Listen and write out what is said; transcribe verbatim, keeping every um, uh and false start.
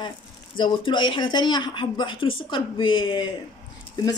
زودت له اي حاجة تانية، حابة أحط له السكر ب... بمزاج.